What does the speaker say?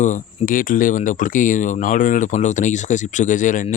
గేట్లు లేవండి. అప్పటికి నాడు నేడు పనులు అవుతున్నాయి. ఇసుక చిప్స్ గజాలు అన్ని.